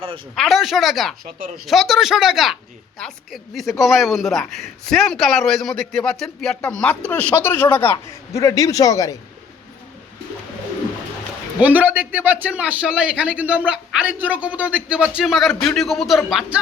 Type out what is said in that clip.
1800 টাকা। 1700। 1700 টাকা। আজকে দিছে কমায় বন্ধুরা। সেম কালার রয়েছে মধ্যে দেখতে পাচ্ছেন পিয়ারটা মাত্র 1700 টাকা, দুটো ডিম সহকারে। বন্ধুরা দেখতে পাচ্ছেন মাশাআল্লাহ, এখানে কিন্তু আমরা আরেক জোড়া কবুতর দেখতে পাচ্ছি, মাগার বিউটি কবুতর বাচ্চা।